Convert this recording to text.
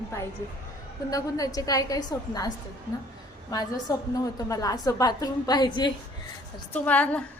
पाहिजे. कुणा कुणाचे काय काय स्वप्न असतात ना. माझं स्वप्न होतं मला असं बाथरूम पाहिजे. तर तुम्हाला.